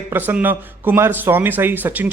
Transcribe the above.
Prasanna Kumar Swami Sai, Sachin.